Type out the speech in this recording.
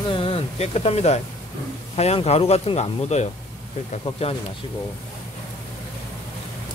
는 깨끗합니다. 하얀 가루 같은 거 안 묻어요. 그러니까 걱정하지 마시고.